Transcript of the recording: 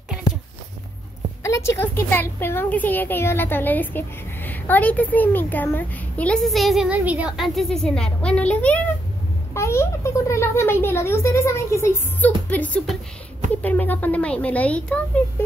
Caracho. Hola chicos, ¿qué tal? Perdón que se haya caído la tablet, es que ahorita estoy en mi cama y les estoy haciendo el video antes de cenar. Bueno, les voy a... Ahí tengo un reloj de My Melody. Ustedes saben que soy súper, súper, hiper mega fan de My Melody. Todos mis